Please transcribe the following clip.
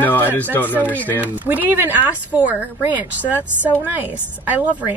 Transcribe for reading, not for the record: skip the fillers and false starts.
No, I just don't understand. That's so weird. We didn't even ask for ranch, so that's so nice. I love ranch.